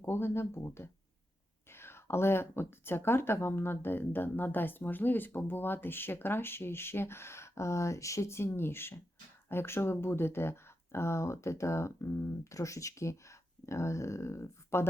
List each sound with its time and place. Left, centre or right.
0.0 s speech: left
8.5 s speech: left